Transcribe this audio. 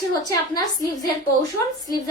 হচ্ছে আপনার স্লিভস এর পোর্শন, স্লিভস।